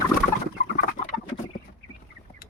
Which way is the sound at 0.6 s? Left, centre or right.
Left.